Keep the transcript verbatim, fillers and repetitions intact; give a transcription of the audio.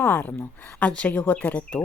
Гарно, адже його територія.